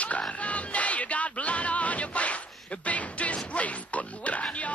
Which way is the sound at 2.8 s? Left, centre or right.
Left.